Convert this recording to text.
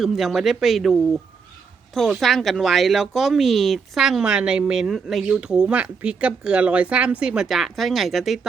มยังไม่ได้ไปดู โทรสร้างกันไว้แล้วก็มีสร้างมาในเม้นต์ใน YouTube อะพริกกับเกลือ130มาจะถ้าไงก็ติดต่อ